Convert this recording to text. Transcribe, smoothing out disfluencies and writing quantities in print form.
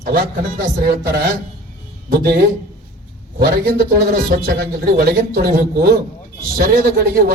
ಅವಾಗ ಕನಕದಾಸರು ಹೇಳ್ತಾರ, ಬುದ್ಧಿ ಹೊರಗಿಂದ ತೊಳೆದ್ರೆ ಸ್ವಚ್ಛ ಆಗಂಗಿಲ್ರಿ, ಒಳಗಿಂದ ತೊಳಿಬೇಕು. ಶರೀರದ ಗಡಿಗೆ.